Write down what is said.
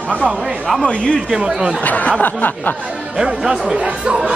I can't wait. I'm a huge Game of Thrones fan. Absolutely. Trust me.